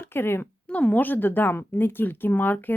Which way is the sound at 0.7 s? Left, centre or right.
Left.